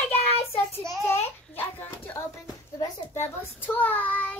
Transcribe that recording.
Hi guys, so today we are going to open the rest of Bebel's toy.